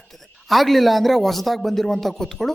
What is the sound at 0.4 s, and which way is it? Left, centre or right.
A woman's voice, centre.